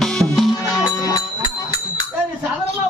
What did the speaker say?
சரி, சதுரமா.